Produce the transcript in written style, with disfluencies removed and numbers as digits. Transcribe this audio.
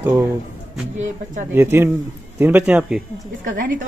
तो ये बच्चा ये तीन बच्चे हैं आपके? इसका ज़हनी।